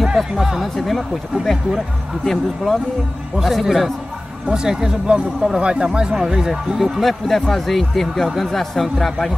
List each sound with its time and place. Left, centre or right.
0.0 s music: centre
0.7 s speech: centre
4.5 s speech: centre
7.0 s speech: centre